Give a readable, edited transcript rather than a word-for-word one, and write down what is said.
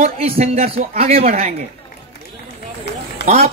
और इस संघर्ष को आगे बढ़ाएंगे। आप।